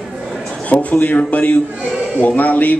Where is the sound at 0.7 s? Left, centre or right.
Left.